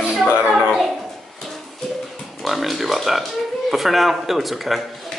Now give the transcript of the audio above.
But I don't know what I'm going to do about that. But for now, it looks okay.